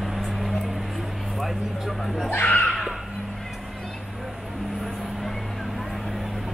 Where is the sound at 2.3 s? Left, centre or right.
Left.